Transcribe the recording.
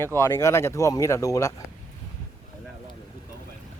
ก่อนนี่ก็น่าจะท่วมมิดอะดูแล้ว